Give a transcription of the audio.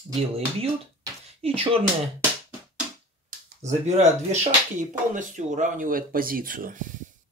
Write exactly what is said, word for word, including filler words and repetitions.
Белые бьют, и черные забирают две шашки и полностью уравнивают позицию.